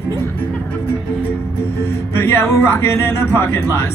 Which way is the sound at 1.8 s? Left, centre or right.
Left.